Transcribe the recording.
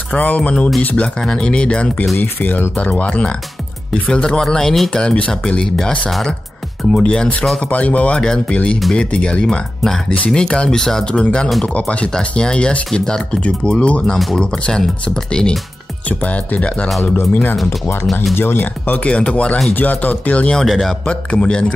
Scroll menu di sebelah kanan ini dan pilih filter warna. Di filter warna ini kalian bisa pilih dasar, kemudian scroll ke paling bawah dan pilih B35. Nah, di sini kalian bisa turunkan untuk opasitasnya ya sekitar 70-60% seperti ini, supaya tidak terlalu dominan untuk warna hijaunya. Oke, untuk warna hijau atau tealnya udah dapet, kemudian